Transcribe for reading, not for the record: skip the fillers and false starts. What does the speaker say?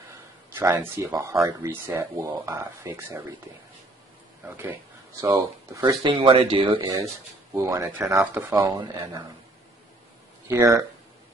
Try and see if a hard reset will fix everything. Okay, so the first thing you want to do is we want to turn off the phone, and here.